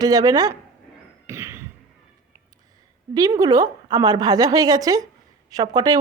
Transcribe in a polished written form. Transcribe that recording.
যাবে না। ডিমগুলো আমার ভাজা হয়ে গেছে, সবকটাই।